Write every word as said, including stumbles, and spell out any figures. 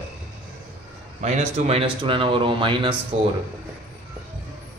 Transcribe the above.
Minus two minus two என்ன வரும்? Minus four.